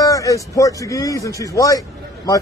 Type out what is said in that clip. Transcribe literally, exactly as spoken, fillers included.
Is Portuguese and she's white. My